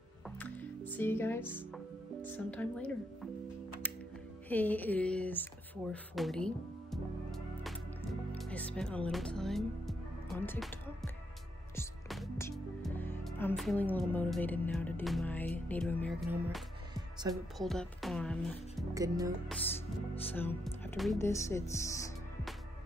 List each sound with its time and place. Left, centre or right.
0.4 s music: centre
2.2 s speech: centre
4.5 s a sound: centre
11.7 s speech: centre
20.3 s speech: centre